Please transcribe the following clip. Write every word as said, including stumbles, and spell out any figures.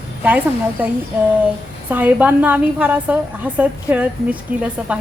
काय सांगाल ताई, अ, साहेबांना आम्ही फार असं हसत खेळत मिश्किल असं पाहिलं.